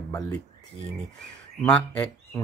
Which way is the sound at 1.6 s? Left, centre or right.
Centre.